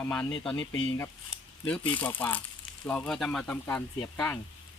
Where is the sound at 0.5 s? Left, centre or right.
Left.